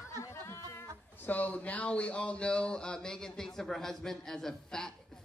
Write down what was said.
So now we all know Megan thinks of her husband as a fat